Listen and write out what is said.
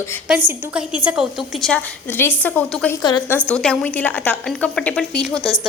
पण सिद्धू काही तिचं कौतुक, तिच्या ड्रेसचं कौतुकही करत नसतो. त्यामुळे तिला आता अनकम्फर्टेबल फील होत असतं.